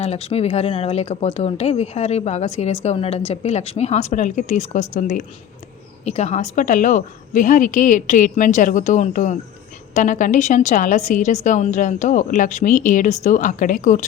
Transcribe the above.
లక్ష్మి విహారీ నడవలేకపోతూ ఉంటే విహారీ బాగా సీరియస్గా ఉన్నాడని చెప్పి లక్ష్మి హాస్పిటల్కి తీసుకొస్తుంది. ఇక హాస్పిటల్లో విహారికి ట్రీట్మెంట్ జరుగుతూ ఉంటుంది. తన కండిషన్ చాలా సీరియస్గా ఉండడంతో లక్ష్మి ఏడుస్తూ అక్కడే కూర్చు.